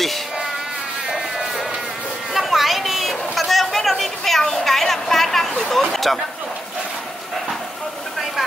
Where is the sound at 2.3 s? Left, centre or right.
Centre.